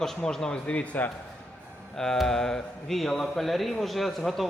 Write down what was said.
Також можна, ось дивіться, віяло кольорів вже зготовлено.